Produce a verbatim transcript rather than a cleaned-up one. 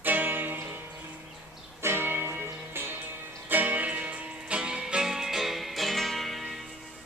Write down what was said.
(no speech)